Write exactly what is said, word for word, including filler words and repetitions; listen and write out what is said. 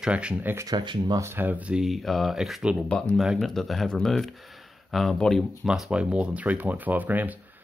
Traction, X-Traction must have the uh, extra little button magnet that they have removed. Uh, body must weigh more than three point five grams.